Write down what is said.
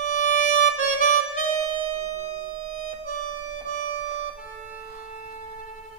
(no speech)